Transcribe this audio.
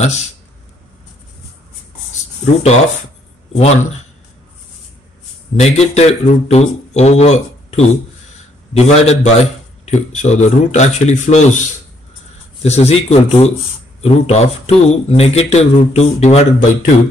As root of 1 negative root 2 over 2 divided by 2. So the root actually flows. This is equal to root of 2 negative root 2 divided by 2.